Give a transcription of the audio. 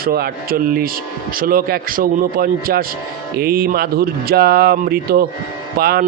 148, শ্লোক 149। এই মাধুর্যামৃত পান।